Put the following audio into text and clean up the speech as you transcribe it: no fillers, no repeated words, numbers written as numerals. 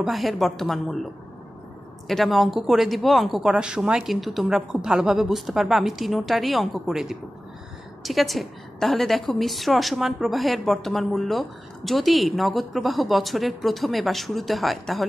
প্রবাহের বর্তমান মূল্য। এটা আমি অঙ্ক করে দিব, অঙ্ক করার সময় কিন্তু তোমরা খুব ভালোভাবে বুঝতে পারবে, আমি তিনোটারই অঙ্ক করে দিব, ঠিক আছে? তাহলে দেখো, মিশ্র অসমান প্রবাহের বর্তমান মূল্য যদি নগদ প্রবাহ বছরের প্রথমে বা শুরুতে হয় তাহলে।